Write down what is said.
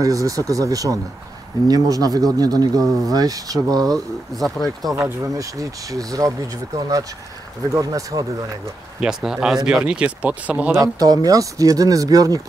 Jest wysoko zawieszony. Nie można wygodnie do niego wejść, trzeba zaprojektować, wymyślić, zrobić, wykonać wygodne schody do niego. Jasne. A zbiornik jest pod samochodem? Natomiast jedyny zbiornik.